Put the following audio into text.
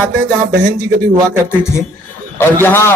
आते हैं जहां बहन जी कभी हुआ करती थी और यहाँ।